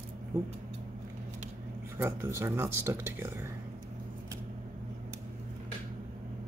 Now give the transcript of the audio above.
Oop. Forgot those are not stuck together.